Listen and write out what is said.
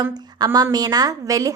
అమ్మ మీనా, వెళ్ళి.